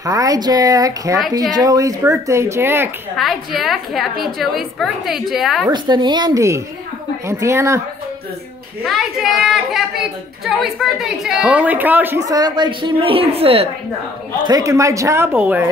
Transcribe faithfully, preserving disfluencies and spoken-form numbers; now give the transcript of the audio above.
Hi, Jack. Happy Hi, Jack. Joey's birthday, Jack. Hi, Jack. Happy Joey's birthday, Jack. Worse than Andy. Auntie Anna. Hi, Jack. Happy Joey's birthday, Jack. Holy cow, she said it like she means it. No. Taking my job away.